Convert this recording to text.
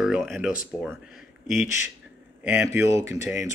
Endospore. Each ampule contains